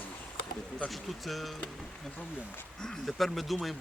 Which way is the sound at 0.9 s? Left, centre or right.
Centre.